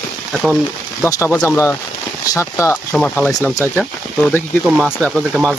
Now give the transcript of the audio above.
এখন 10টা বাজে, আমরা 7টা সময় ফালাইছিলাম চাইটা। তো দেখি কিরকম মাছ পাই, আপনাদেরকে মাছ।